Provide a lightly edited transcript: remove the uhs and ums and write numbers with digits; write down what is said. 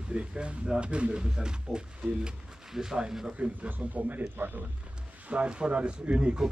Uttrykket, det er 100% opp til designer og kunstnere som kommer hit hvert år. Derfor er det så unike.